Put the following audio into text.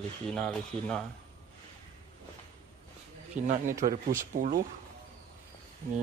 Livina, Livina. Livina ini 2010. Ini.